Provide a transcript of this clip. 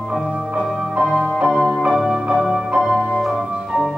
(no speech)